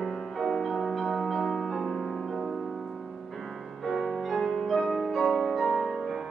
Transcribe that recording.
(no speech)